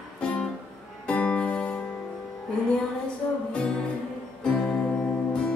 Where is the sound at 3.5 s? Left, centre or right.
Centre.